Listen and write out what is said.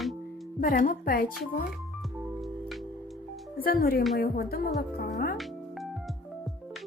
Беремо печиво, занурюємо його до молока.